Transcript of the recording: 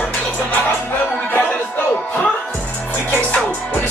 Nigga, knock out the level, we cash at the stove. Huh? We can't stove. When